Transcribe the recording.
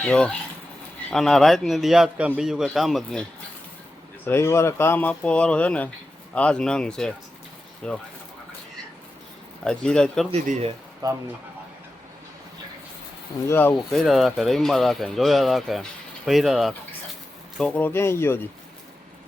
જો, આના રાતને દી આ જ કામ, બીજું કંઈ કામ જ નહીં. રવિવારે કામ આપવા વાળો છે ને, આ જ નંગ છે. જો, આજ નિરાશ કરી દીધી છે કામની. જો આવું કર્યા રાખે, રમ્યા રાખે, જોયા રાખે, ભર્યા રાખે. છોકરો ક્યાં ગયો જી?